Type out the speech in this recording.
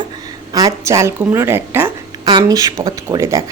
আজ চাল কুমড়োর একটা আমিষ পদ করে দেখা।